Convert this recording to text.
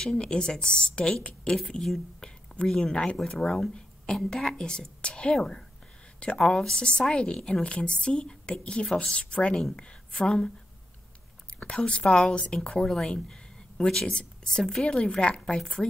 Is at stake if you reunite with Rome, and that is a terror to all of society. And we can see the evil spreading from Post Falls and Coeur d'Alene, which is severely racked by free